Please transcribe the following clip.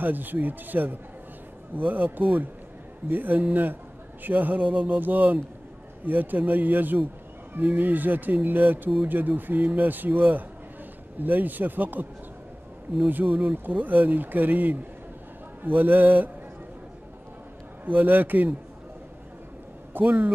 السوية السابق. وأقول بأن شهر رمضان يتميز بميزة لا توجد فيما سواه، ليس فقط نزول القرآن الكريم ولكن كل.